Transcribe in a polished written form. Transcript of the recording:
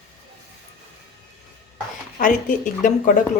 આ રીતે એકદમ કડક.